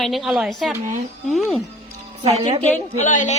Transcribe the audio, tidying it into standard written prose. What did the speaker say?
อยนึงอร่อยแซ่บ ใช่ไหม อร่อยจริงๆ อร่อยแล้